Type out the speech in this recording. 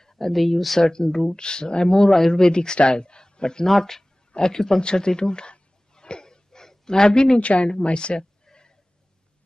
And they use certain roots, a more Ayurvedic style, but not acupuncture they don't have. I have been in China myself.